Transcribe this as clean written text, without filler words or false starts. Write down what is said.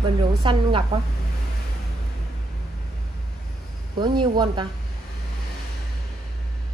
Bình rượu xanh ngọc á. Bữa nhiêu quên ta.